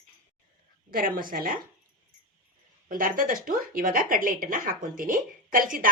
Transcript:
ಗರಂ ಮಸಾಲ ಒಂದು ಅರ್ಧದಷ್ಟು ಇವಾಗ ಕಡಲೆ ಹಿಟ್ಟನ್ನ ಹಾಕೊಂತೀನಿ. ಕಲಸಿದ.